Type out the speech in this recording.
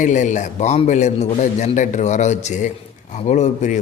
இல்லை, பாம்பேலேருந்து கூட ஜென்ரேட்டர் வர வச்சு அவ்வளோ பெரிய.